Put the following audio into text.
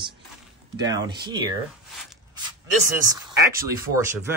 Down here, this is actually for a Chevette.